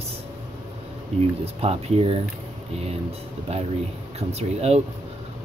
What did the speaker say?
You just pop here and the battery comes right out.